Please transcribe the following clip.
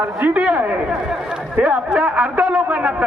RGD आहे हे आपल्या अर्ध्या लोकांना.